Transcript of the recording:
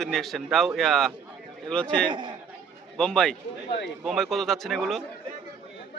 নিয়ে এসছেন ডাউ, এগুলো হচ্ছে বোম্বাই। বোম্বাই কত চাচ্ছেন এগুলো?